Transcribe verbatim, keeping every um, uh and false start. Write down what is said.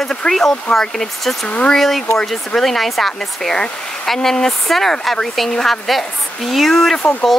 It's a pretty old park and it's just really gorgeous, really nice atmosphere. And then in the center of everything, you have this beautiful gold.